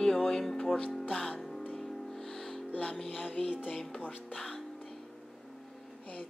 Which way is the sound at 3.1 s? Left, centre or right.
Left.